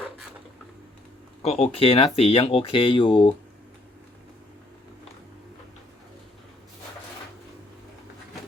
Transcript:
ก็โอเคนะ สียังโอเคอยู่